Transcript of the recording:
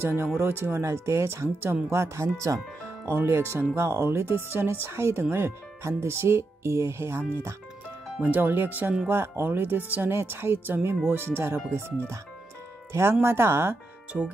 전형으로 지원할 때의 장점과 단점, early action과 early decision의 차이 등을 반드시 이해해야 합니다. 먼저 early action과 early decision의 차이점이 무엇인지 알아보겠습니다. 대학마다 조기